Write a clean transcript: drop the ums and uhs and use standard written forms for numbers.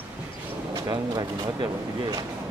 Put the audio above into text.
Sekarang rajin banget ya berarti dia ya.